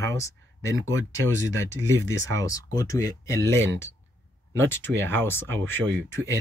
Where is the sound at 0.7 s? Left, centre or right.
Right.